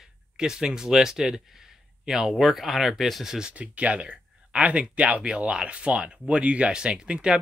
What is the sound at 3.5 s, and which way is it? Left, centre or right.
Speech, right.